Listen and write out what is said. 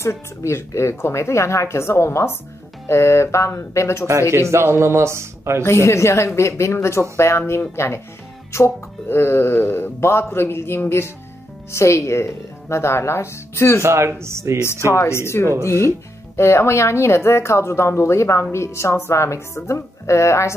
Absürt bir komedi. Yani herkese olmaz. Benim de çok sevdiğim Herkes de anlamaz ayrıca. Hayır, yani benim de çok beğendiğim, yani çok bağ kurabildiğim bir şey, ne derler? Tür. Tarz değil. Tarz, tür değil. Ama yani yine de kadrodan dolayı ben bir şans vermek istedim. Ersin.